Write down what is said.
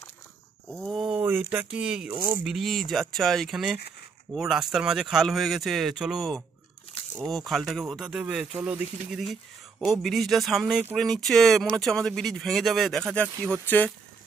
ও এটা কি? ও ব্রিজ। আচ্ছা এখানে ও রাস্তার মাঝে খাল হয়ে গেছে। চলো, ও খালটাকে বোতাতে হবে। চলো দেখি দেখি দেখি। ও ব্রিজটা সামনে করে নিচ্ছে, মনে হচ্ছে আমাদের ব্রিজ ভেঙে যাবে। দেখা যাক কি হচ্ছে।